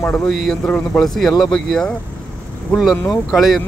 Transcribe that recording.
ಮಾಡಲು ಈ ಯಂತ್ರಗಳನ್ನು ಬಳಸಿ ಎಲ್ಲ ಬಗೆಯ ಹುಲ್ಲನ್ನು, ಕಳೆಯನ್ನು.